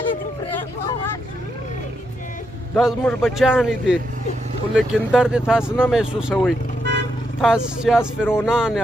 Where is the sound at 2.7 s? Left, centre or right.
Centre.